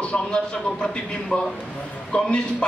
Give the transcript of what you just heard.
सङ्घर्षको Pratibimba, communist.